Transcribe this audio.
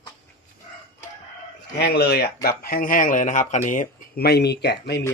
แห้งเลยอ่ะแบบแห้งๆเลยนะครับคันนี้ไม่มีแกะไม่มี